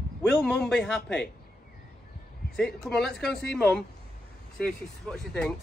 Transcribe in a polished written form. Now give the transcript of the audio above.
Will Mum be happy? See, come on, let's go and see Mum. See what she thinks.